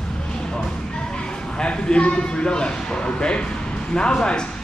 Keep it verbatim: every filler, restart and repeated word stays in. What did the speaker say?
Up. I have to be able to free that leg, okay? Now guys,